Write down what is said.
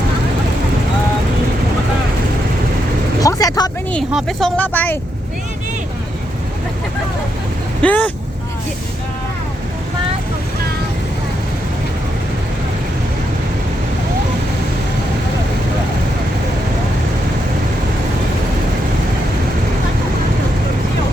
ของเสียท็อปไปนี่หอบไปส่งเราไป นี่ มาของเรา